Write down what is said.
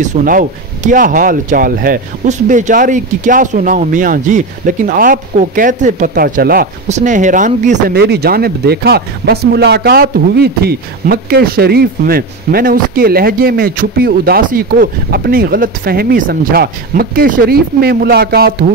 सुनाओ, क्या हाल चाल है? उस बेचारी की क्या सुनाऊं मियाँ जी, लेकिन आपको कैसे पता चला? उसने हैरानगी से मेरी जानिब देखा। बस मुलाकात हुई थी मक्के शरीफ में। मैंने उसके लहजे में छुपी उदासी को अपनी गलत फहमी समझा। मक्के शरीफ में मुलाकात हुई।